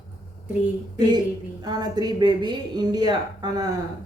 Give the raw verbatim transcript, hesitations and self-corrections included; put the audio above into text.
Three, three baby. Ana three baby India ana.